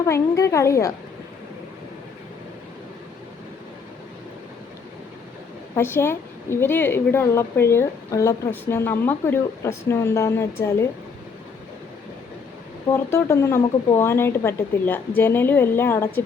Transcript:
ഭയങ്കര കളിയാണ്. പക്ഷേ ഇവർ ഇവിടെ ഉള്ളപ്പോൾ ഉള്ള പ്രശ്നം, നമുക്കൊരു പ്രശ്നം എന്താണെന്ന് വെച്ചാൽ പുറത്തോട്ടൊന്നും നമുക്ക് പോകാനായിട്ട് പറ്റത്തില്ല. ജനലും എല്ലാം അടച്ചിട്ട്.